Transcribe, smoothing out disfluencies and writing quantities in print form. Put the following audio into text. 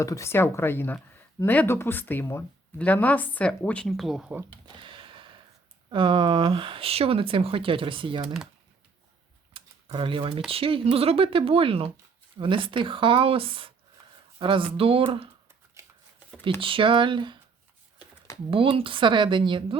Тут вся Україна. Недопустимо. Для нас це очень плохо. Що вони цим хотять, росіяни? Королева мечей. Ну, зробити больно. Внести хаос, раздор, печаль, бунт всередині. Ну,